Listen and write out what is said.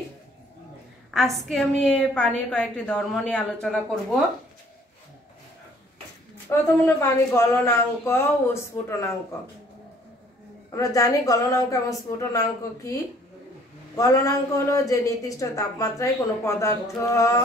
আজকে আমি পানির কয়েকটি ধর্ম নিয়ে আলোচনা করব। প্রথম হলো পানি গলনাঙ্ক ও স্ফুটনাঙ্ক। আমরা জানি গলনাঙ্ক এবং স্ফুটনাঙ্ক কি। গলনাঙ্ক হলো যে নির্দিষ্ট তাপমাত্রায় কোনো পদার্থ